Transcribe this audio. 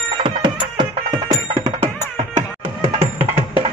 (no speech)